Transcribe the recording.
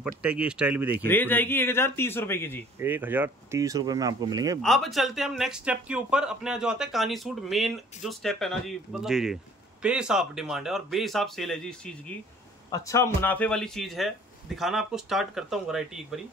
दुपट्टे की स्टाइल भी देखिए, रेंज आएगी 1030 रुपए की जी। 1030 रुपए में आपको मिलेंगे। अब चलते हैं हम नेक्स्ट स्टेप के ऊपर। अपने जो आता है कानी सूट, मेन जो स्टेप है ना जी, मतलब जी जी, बेहिसाब डिमांड है और बेहिसाब सेल है जी इस चीज की। अच्छा मुनाफे वाली चीज है। दिखाना आपको स्टार्ट करता हूँ वैरायटी एक बारी।